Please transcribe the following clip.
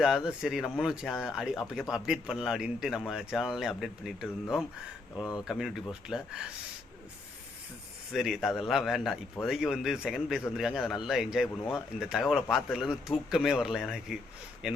அதை சரி நம்மளும் அப்போக்கப்போ அப்டேட் பண்ணலாம் அப்படின்ட்டு நம்ம சேனல்லையும் அப்டேட் பண்ணிகிட்டு இருந்தோம் கம்யூனிட்டி போஸ்ட்டில். சரி, அதெல்லாம் வேண்டாம். இப்போதைக்கு வந்து செகண்ட் பிளேஸ் வந்திருக்காங்க, அதை நல்லா என்ஜாய் பண்ணுவோம். இந்த தகவலை பார்த்ததுலேருந்து தூக்கமே வரல எனக்கு.